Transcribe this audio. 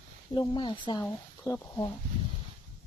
ลงมาเซาเพื่อเพาะ